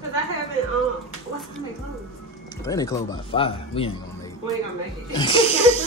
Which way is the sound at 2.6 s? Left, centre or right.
Centre.